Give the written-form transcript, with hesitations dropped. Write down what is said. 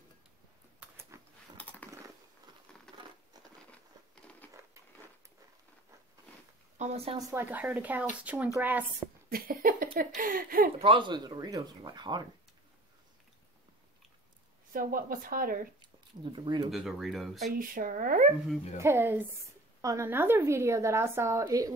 Almost sounds like a herd of cows chewing grass. The problem is the Doritos are like hotter. So what was hotter? The Doritos. The Doritos. Are you sure? Mm-hmm. Yeah. Because on another video that I saw, it